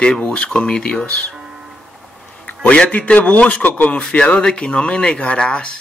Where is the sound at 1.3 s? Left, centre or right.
Centre.